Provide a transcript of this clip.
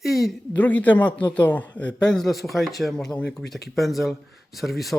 I drugi temat, no to pędzle, słuchajcie, można u mnie kupić taki pędzel serwisowy.